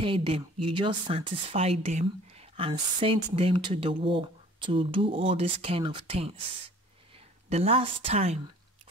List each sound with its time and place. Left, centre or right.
0.0 s speech: centre
7.4 s speech: centre